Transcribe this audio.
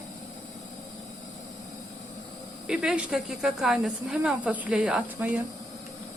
Bir 5 dakika kaynasın. Hemen fasulyeyi atmayın.